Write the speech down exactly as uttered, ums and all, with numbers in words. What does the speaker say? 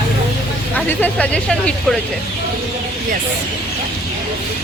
আশিসের suggestion hit করেছে। Yes.